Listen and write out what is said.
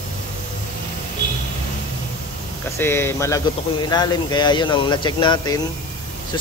Kasi malagotok yung ilalim, kaya yun ang na-check natin.